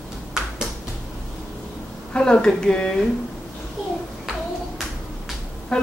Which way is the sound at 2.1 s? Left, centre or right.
Centre.